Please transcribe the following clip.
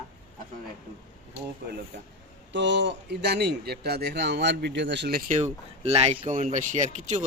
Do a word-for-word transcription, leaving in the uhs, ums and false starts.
আপনারা একটু উপভোগ করে লোকা। তো ইদানিং যেটা দেখলাম, আমার ভিডিওতে আসলে কেউ লাইক, কমেন্ট বা শেয়ার কিছু।